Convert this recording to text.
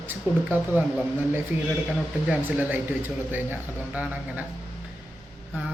കൊടുക്കാത്തതാണ്. വന്നല്ലേ ഫീഡ് എടുക്കാൻ ഒട്ടും ചാൻസ് ഇല്ല ലൈറ്റ് വെച്ച് കൊടുത്തു കഴിഞ്ഞാൽ. അതുകൊണ്ടാണ് അങ്ങനെ.